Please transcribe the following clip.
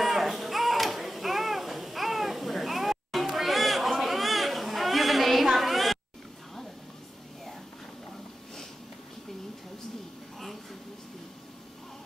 You have a name? Yeah. Keeping you toasty. Nice and toasty.